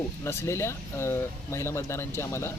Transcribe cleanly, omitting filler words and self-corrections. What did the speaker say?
नसलेल्या महिला मतदारांची आम्हाला.